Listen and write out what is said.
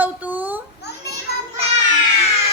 તું?